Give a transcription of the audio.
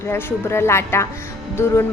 शुभ्र लाटा दुरून.